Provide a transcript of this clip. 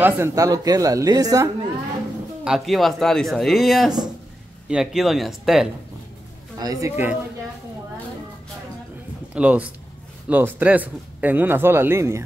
Va a sentar lo que es la Lisa. Aquí va a estar Isaías y aquí doña Estela. Ahí sí que los tres en una sola línea.